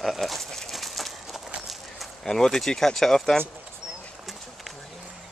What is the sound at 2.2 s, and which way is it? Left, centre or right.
Speech, centre.